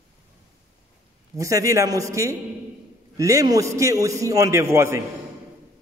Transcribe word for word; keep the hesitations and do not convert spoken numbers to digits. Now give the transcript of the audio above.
Vous savez, la mosquée, les mosquées aussi ont des voisins.